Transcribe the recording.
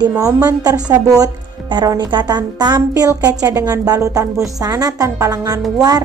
Di momen tersebut, Veronica Tan tampil kece dengan balutan busana tanpa lengan.